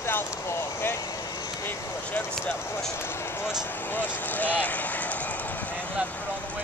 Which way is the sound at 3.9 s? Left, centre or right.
Left.